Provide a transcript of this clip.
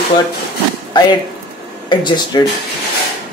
But I adjusted.